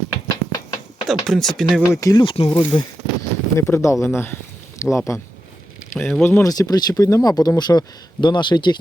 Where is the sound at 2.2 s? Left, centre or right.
Left.